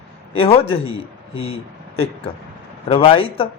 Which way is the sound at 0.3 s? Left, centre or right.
Left.